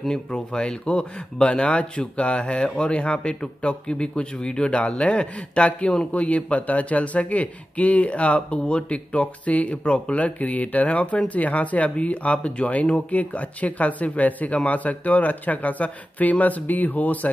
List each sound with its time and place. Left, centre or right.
0.3 s speech: left